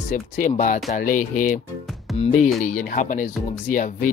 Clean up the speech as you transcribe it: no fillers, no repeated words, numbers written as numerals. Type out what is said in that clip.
Septemba tarehe 2. Yani hapa naizungumzia.